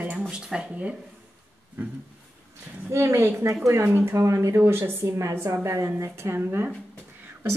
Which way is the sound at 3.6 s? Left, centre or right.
Right.